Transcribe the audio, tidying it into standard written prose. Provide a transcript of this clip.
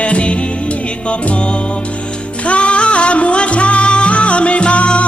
นี้ก็พอ ถ้ามัวช้าไม่มา